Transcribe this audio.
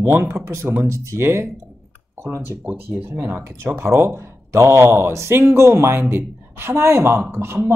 One purpose가 뭔지 뒤에 콜론 찍고 뒤에 설명이 나왔겠죠. 바로 the single-minded, 하나의 마음. 그럼 한